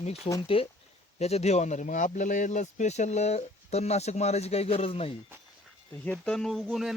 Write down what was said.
Mix होऊन ते याच्यात हे होणार आहे. मग आपल्याला याला स्पेशल तणनाशक मारायची काही गरज नाही. तर हे तण उगून.